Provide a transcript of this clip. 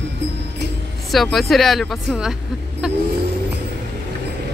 Все, потеряли пацана.